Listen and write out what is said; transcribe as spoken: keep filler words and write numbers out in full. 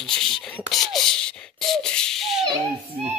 Eh sì.